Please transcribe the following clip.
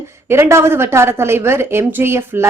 இரண்டாவது வட்டார தலைவர் MJF.